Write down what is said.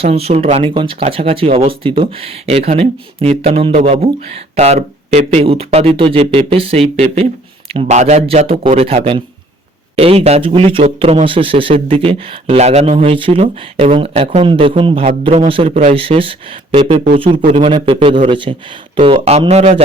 আসানসোল রানীগঞ্জ কাছাকাছি অবস্থিত। এখানে নিত্যানন্দ বাবু তার পেঁপে উৎপাদিত যে পেঁপে, সেই পেঁপে বাজারজাত করে থাকেন। এই গাছগুলি চৈত্র মাসের শেষের দিকে লাগানো হয়েছিল এবং এখন দেখুন ভাদ্র মাসের প্রায় শেষ, পেঁপে প্রচুর পরিমাণে পেঁপে ধরেছে। তো আপনারা